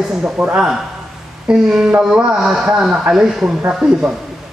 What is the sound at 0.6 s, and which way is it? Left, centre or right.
A man's voice, centre.